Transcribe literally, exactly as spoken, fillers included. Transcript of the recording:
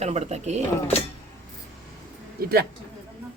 కనబడతాకి ఇట్రా.